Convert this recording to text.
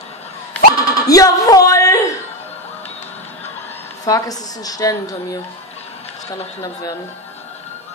Jawoll! Fuck, es ist ein Stern hinter mir. Das kann noch knapp werden.